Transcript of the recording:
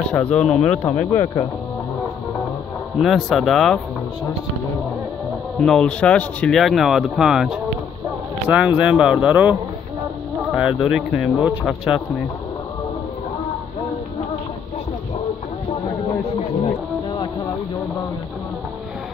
6000 номеро та мегӯя ка? 907 06 41 95. Занг бизанем бародаро, харидорӣ кунем, бо чақчақ кунем.